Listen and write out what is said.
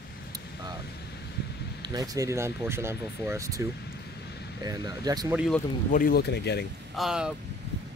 1989 Porsche 944 S2. And Jackson, what are you looking at getting?